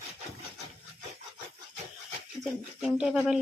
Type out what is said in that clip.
যে ডিমটা এভাবে।